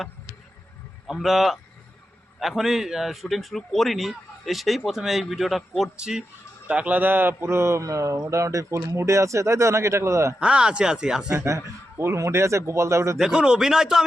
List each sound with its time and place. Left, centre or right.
1.0 s a man's voice: centre; by 10.3 s right
10.4 s speech: centre
11.3 s speech: right
13.1 s speech: centre